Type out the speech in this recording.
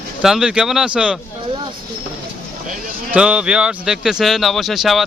তানভীর, কেমন আছো? তো ভিউয়ার্স দেখতেছেন, অবশেষে আবার।